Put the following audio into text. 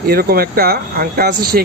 এরকম একটা আংটা আছে, সেই।